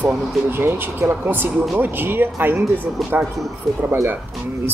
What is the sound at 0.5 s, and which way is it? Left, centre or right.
Speech, right.